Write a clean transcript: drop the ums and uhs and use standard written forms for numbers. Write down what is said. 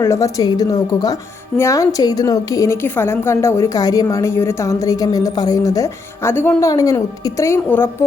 ഉള്ളവർ ചെയ്തു നോക്കുക. ഞാൻ ചെയ്തു നോക്കി എനിക്ക് ഫലം കണ്ട ഒരു കാര്യമാണ് ഈ ഒരു താന്ത്രികം എന്ന് പറയുന്നത്. അതുകൊണ്ടാണ് ഞാൻ ഇത്രയും ഉറപ്പോട്.